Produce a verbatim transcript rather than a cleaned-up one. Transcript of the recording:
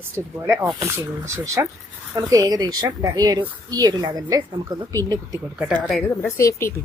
Just ഇതുപോലെ open ചെയ്തതിന് ശേഷം നമുക്ക് ഏകദേശം ഈ ഒരു ഈ ഒരു ലെവലിൽ നമുക്കൊന്ന് പിന്ന് കുത്തി കൊടുക്കട്ടെ. അതായത് നമ്മുടെ സേഫ്റ്റി പിൻ.